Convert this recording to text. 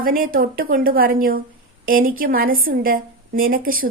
അവനെ തൊട്ടുകൊണ്ട് പറഞ്ഞു, എനിക്ക് മനസ്സുണ്ട്, നിനക്ക്.